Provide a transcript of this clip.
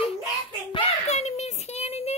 I'm gonna miss Hannah.